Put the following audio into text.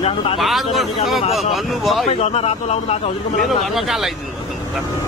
5 वर्षसम्म भन्नुभयो। सबै घरमा रातो लाउनु भएको छ, हजुरकोमा मेरो घरमा कहाँ लगाइदिनु भयो?